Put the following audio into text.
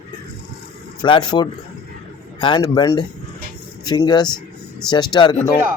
Flat foot, hand bend, fingers, செஸ்ட்டாக இருக்கட்டும்.